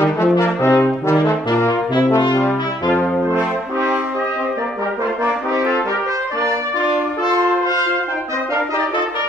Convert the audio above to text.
(no speech)